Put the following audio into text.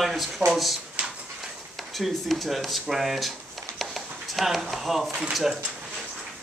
Minus cos 2 theta squared tan a half theta.